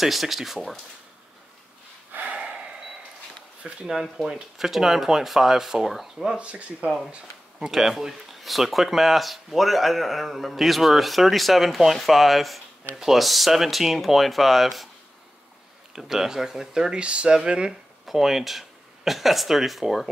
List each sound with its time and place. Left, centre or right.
0.0 s speech: centre
2.1 s a sound: right
3.8 s speech: centre
6.3 s speech: right
7.6 s speech: centre
15.9 s speech: centre
18.0 s speech: centre